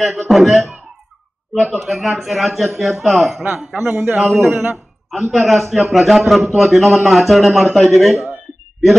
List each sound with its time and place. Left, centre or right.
0.0 s a man's voice: centre
3.8 s a man's voice: right
4.2 s a man's voice: centre